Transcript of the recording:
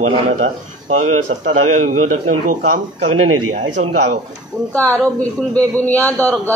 बनाना था, पर सत्ताधारी और विरोधक ने उनको काम करने नहीं दिया, ऐसा उनका आरोप है। उनका आरोप बिल्कुल बेबुनियाद और।